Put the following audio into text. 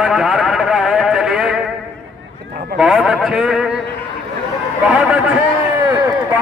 झारखंड का है। चलिए, बहुत अच्छे, बहुत अच्छे।